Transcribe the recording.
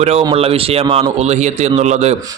ഗൗരവമുള്ള വിഷയമാണ് ഉളുഹിയ്യത്ത് എന്നുള്ളത്.